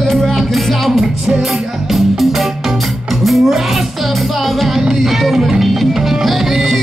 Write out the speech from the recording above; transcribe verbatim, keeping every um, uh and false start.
The rockers, I will tell ya. Rastafari lead the way. Hey.